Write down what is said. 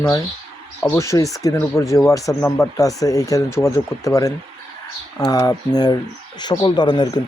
নয়। অবশ্যই স্ক্রিনের উপর যে হোয়াটসঅ্যাপ নাম্বারটা আছে এইখানে যোগাযোগ করতে পারেন। আপনার সকল ধরনের কিন্তু।